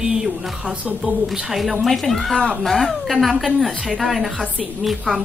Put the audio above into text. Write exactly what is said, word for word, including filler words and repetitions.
ดีอยู่นะคะ ส่วนตัวบุ๋มใช้แล้วไม่เป็นคราบนะ กันน้ำกันเหงื่อใช้ได้นะคะ สีมีความ